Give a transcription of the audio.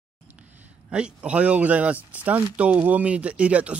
はい、おはようございます。チタン島4 minute エリアと。